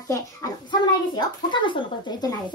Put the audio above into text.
け、侍ですよ。他の人のこと言ってないです。